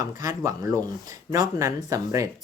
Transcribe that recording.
คาดหวังลง นอกนั้นสำเร็จ